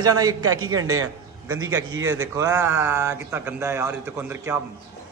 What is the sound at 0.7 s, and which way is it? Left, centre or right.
Speech, right.